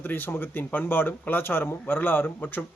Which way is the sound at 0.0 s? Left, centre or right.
Left.